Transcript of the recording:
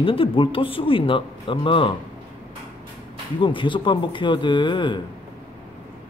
있는데 뭘 또 쓰고 있나? 엄마, 이건 계속 반복해야 돼.